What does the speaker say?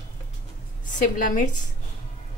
Shimla मिर्च।